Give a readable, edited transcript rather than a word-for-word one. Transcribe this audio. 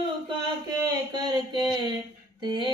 के करके ते।